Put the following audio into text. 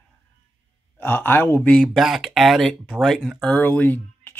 I will be back at it bright and early.